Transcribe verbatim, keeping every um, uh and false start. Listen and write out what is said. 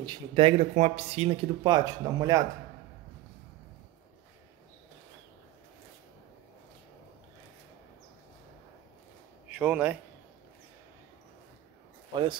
Integra com a piscina aqui do pátio, dá uma olhada. Show, né? Olha só.